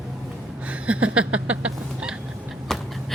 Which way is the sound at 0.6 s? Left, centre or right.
Right.